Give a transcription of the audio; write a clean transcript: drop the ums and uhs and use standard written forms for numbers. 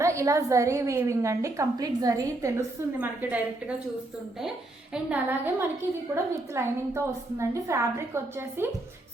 ఇలా జరీ వీవింగ్ అండి, కంప్లీట్ జరీ తెలుస్తుంది మనకి డైరెక్ట్గా చూస్తుంటే. అండ్ అలాగే మనకి ఇది కూడా విత్ లైనింగ్తో వస్తుందండి. ఫ్యాబ్రిక్ వచ్చేసి